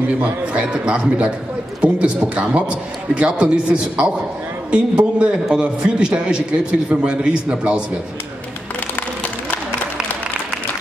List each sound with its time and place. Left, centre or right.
0.5 s a man's voice: right